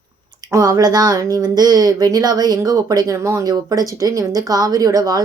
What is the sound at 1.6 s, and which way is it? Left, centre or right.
Speech, right.